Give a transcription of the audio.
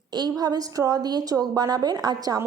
এইভাবে স্ট্র দিয়ে চোখ বানাবেন আর চামচ।